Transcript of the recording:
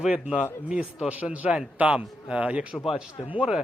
Видно місто Шеньчжень, там, якщо бачите, море.